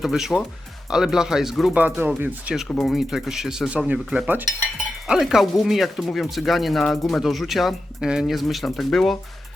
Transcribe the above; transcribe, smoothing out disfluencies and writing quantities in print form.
To wyszło, ale blacha jest gruba, to więc ciężko było mi to jakoś sensownie wyklepać. Ale kałgumi, jak to mówią cyganie, na gumę do rzucia, nie zmyślam, tak było.